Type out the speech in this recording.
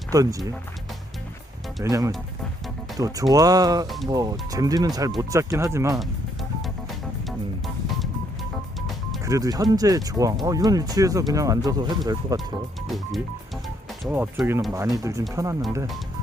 어떤지. 왜냐면 또 좋아 뭐 잼디는 잘 못 잡긴 하지만 그래도 현재 조황 이런 위치에서 그냥 앉아서 해도 될 것 같아요. 여기 저 앞쪽에는 많이들 좀 펴놨는데.